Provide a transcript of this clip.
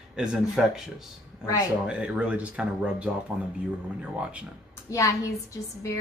Is infectious. And so it really just kind of rubs off on the viewer when you're watching it. Yeah, he's just very